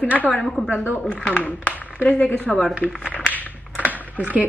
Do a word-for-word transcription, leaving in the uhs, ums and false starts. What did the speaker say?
Al final acabaremos comprando un jamón. Tres de queso Havarti. Es que